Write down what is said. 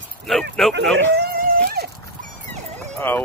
Nope, nope, nope. Oh.